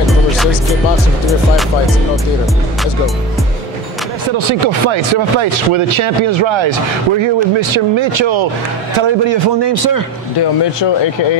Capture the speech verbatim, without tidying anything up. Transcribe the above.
Number six, kickboxing for three or five fights in no theater. Let's go. Cero Cinco Fights, Zero Fights, where the champions rise. We're here with Mister Mitchell. Tell everybody your full name, sir. Dale Mitchell, A K A.